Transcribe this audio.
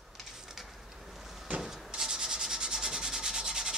(no speech)